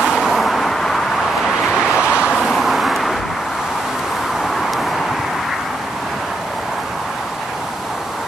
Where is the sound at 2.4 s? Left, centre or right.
Centre.